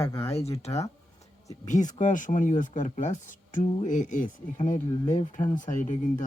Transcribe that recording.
জায়গায় যেটা V square সমান u square plus 2as, এখানে লেফট হ্যান্ড সাইডে কিন্তু।